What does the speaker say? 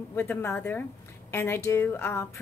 With the mother, and they do.